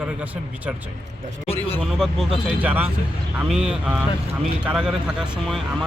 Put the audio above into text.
কাছে বিচার চাই। ধন্যবাদ বলতে চাই যারা আমি কারাগারে থাকার সময় আমার।